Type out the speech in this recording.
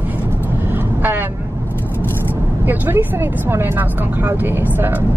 It was really sunny this morning, now it's gone cloudy, so.